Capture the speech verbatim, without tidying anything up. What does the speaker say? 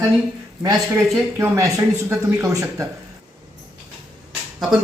आणि मॅश करायचे किंवा मॅशरनी सुद्धा तुम्ही करू शकता. आपण.